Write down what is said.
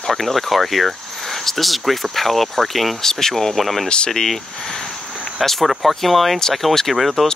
Park another car here. So this is great for parallel parking, especially when I'm in the city. As for the parking lines, I can always get rid of those.